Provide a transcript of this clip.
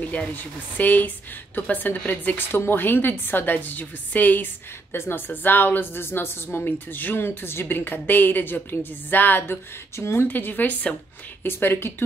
Familiares de vocês. Tô passando para dizer que estou morrendo de saudades de vocês, das nossas aulas, dos nossos momentos juntos, de brincadeira, de aprendizado, de muita diversão. Eu espero que tudo